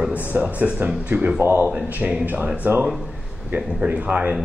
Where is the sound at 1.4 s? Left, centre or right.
Right.